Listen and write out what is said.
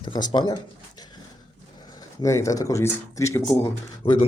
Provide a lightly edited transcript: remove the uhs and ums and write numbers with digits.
Така спальня. В неї також є трішки бокового виду.